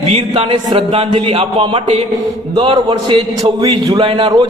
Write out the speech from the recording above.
વીરતાને શ્રદ્ધાંજલિ આપવા માટે દર વર્ષે 26 જુલાઈના રોજ.